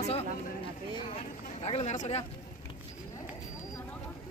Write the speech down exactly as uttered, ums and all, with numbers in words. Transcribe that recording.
କାଗଲେ। ସରିଆ।